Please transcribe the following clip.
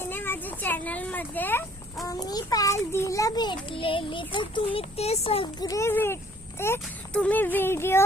माझ्या चॅनलमध्ये मी पायल दिला भेटलेली, तर तुम्ही ते सगळे भेटते तुम्ही व्हिडिओ.